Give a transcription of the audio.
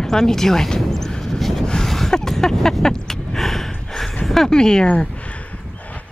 Let me do it. What the heck? Come here.